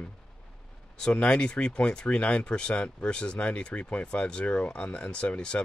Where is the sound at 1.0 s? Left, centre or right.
Centre.